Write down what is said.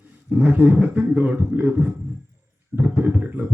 నాకేం అర్థం కావటం లేదు. డ్రిప్ పైపులు ఎట్లా.